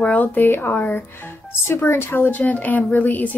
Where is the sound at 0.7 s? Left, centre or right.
Left.